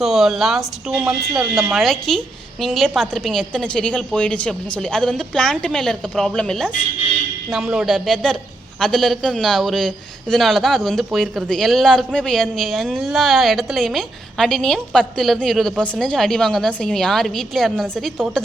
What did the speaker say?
So last 2 மந்த்ஸில் இருந்த மழைக்கு நீங்களே பார்த்துருப்பீங்க எத்தனை செடிகள் போயிடுச்சு அப்படின்னு சொல்லி. அது வந்து பிளான்ட்டு மேலே இருக்க ப்ராப்ளம் இல்லை, நம்மளோட வெதர் அதில் இருக்க ஒரு இதனால தான் அது வந்து போயிருக்கிறது. எல்லாருக்குமே இப்போ எல்லா இடத்துலையுமே அடினியம் 10லேருந்து 20% அடி வாங்க தான் செய்யும். யார் வீட்டில் இருந்தாலும் சரி, தோட்டத்தில்.